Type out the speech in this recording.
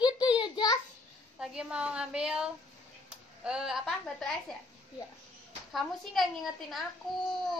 Gitu ya, Jas. Lagi mau ngambil apa, batu es ya? Iya. Kamu sih nggak ngingetin aku.